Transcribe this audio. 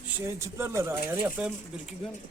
Şey tüplerleri ayarı yapayım bir iki gün.